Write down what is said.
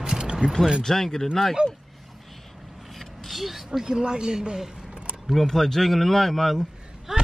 You playing Jenga tonight. Freaking lightning bug. You gonna play Jenga tonight, Milo?